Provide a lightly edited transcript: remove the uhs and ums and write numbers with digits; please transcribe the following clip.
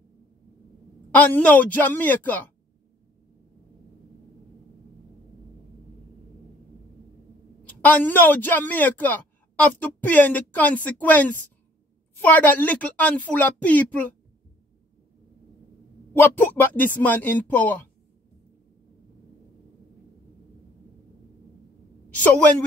And now Jamaica. And now Jamaica have to pay in the consequence for that little handful of people who put back this man in power. So when we